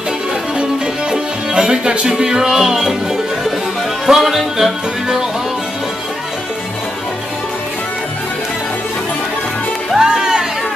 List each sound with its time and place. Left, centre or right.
1.1 s music: centre
4.0 s music: centre
9.9 s music: centre